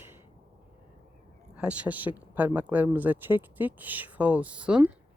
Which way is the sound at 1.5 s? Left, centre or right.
Centre.